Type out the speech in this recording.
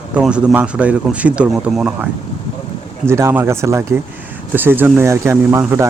তখন শুধু মাংসটা এরকম সিদ্ধর মতো মনে হয়, যেটা আমার কাছে লাগে। তো সেই জন্যই আর কি আমি মাংসটা।